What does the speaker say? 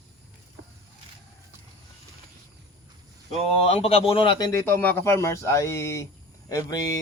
So, ang pag-abono natin dito mga ka-farmers ay every